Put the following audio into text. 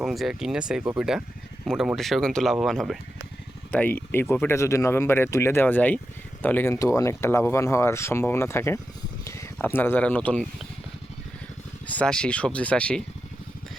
এবং যে কিনেছে এই কপিটা মোটামুটি সেও কিন্তু লাভবান হবে। তাই এই কপিটা যদি নভেম্বরে তুলে দেওয়া যায় তাহলে কিন্তু অনেকটা লাভবান হওয়ার সম্ভাবনা থাকে। আপনারা যারা নতুন চাষি, সবজি চাষি,